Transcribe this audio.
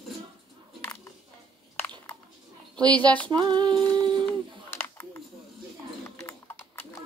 Please, that's mine.